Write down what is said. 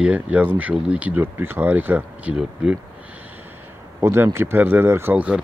Diye yazmış olduğu iki dörtlük, harika iki dörtlüğü. O dem ki perdeler kalkar.